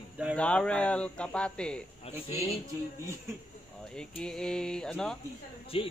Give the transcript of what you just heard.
Darrell Kapate. At si AKA JD. Oh, AKA ano? JD.